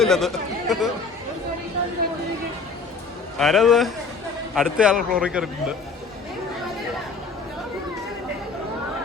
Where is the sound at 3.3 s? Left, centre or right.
Centre.